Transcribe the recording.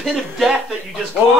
Pit of death that you just climbed.